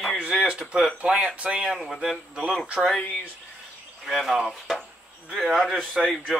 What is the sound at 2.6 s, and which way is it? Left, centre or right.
Speech, centre.